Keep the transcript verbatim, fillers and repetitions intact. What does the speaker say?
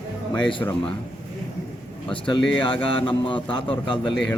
ಮಹೇಶ್ವರಮ್ಮ. ಫಸ್ಟಲ್ಲಿ ಆಗ ನಮ್ಮ ತಾತವ್ರ ಕಾಲದಲ್ಲಿ.